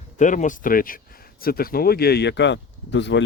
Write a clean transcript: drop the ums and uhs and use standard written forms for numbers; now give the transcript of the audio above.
Термостреч – це технологія, яка дозволяє.